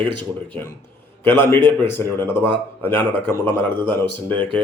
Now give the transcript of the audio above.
സ്വീകരിച്ചുകൊണ്ടിരിക്കുകയാണ്. Kerala media person union അഥവാ ഞാനടക്കമുള്ള മലയാള ന്യൂസിന്റെയൊക്കെ.